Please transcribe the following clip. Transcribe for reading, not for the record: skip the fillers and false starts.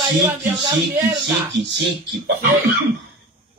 Siki, siki, siki, siki, pa.